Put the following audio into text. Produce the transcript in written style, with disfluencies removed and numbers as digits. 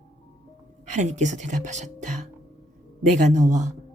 하나님께서 대답하셨다. 내가 너와